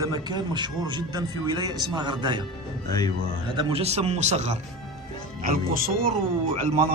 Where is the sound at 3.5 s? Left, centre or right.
Centre.